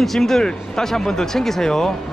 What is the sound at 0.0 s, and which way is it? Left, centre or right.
Speech, centre.